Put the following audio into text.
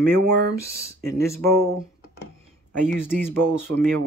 Mealworms in this bowl. I use these bowls for mealworms.